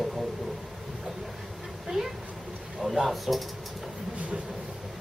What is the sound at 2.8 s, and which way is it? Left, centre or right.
Speech, centre.